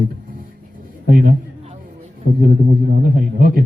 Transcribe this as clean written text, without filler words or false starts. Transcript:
ಐನಾ? ಒಂಜಿ, ಎರಡು, ಮೂಜಿ, ನಾಲ್, ಐನು. ಓಕೆ.